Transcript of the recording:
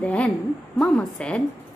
Then Mama said,